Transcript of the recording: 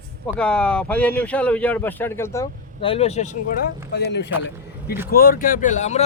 ఒక 15 నిమిషాలు విజయవాడ బస్ స్టాండ్కి వెళ్తాం. రైల్వే స్టేషన్ కూడా 15 నిమిషాలే. ఇటు కోర్ క్యాపిటల్.